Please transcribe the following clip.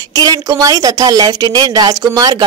किरण कुमारी तथा लेफ्टिनेंट राजकुमार।